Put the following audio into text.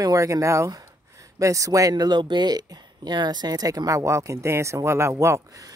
Been working out, been sweating a little bit, you know what I'm saying, taking my walk and dancing while I walk.